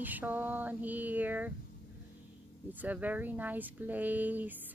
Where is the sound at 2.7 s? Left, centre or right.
Centre.